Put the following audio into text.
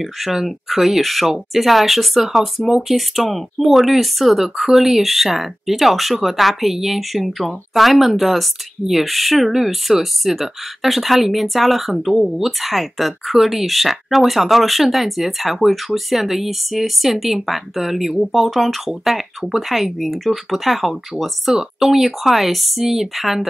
女生可以收。接下来是色号 Smoky Stone，墨绿色的颗粒闪，比较适合搭配烟熏妆。Diamond Dust 也是绿色系的，但是它里面加了很多五彩的颗粒闪，让我想到了圣诞节才会出现的一些限定版的礼物包装绸带，涂不太匀，就是不太好着色，东一块西一滩的。